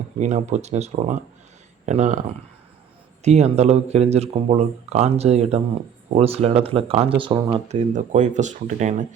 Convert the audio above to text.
வீணாக போச்சுன்னே சொல்லலாம். ஏன்னா தீ அந்தளவுக்கு எரிஞ்சிருக்கும் போல இருக்கு. காஞ்ச இடம், ஒரு சில இடத்துல காஞ்ச சோள நாற்று இந்த கோஎஃப்எஸ் 29.